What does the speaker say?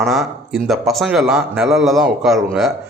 ஆனால் இந்த பசங்கள்லாம் நிழலில் தான் உட்காருவாங்க.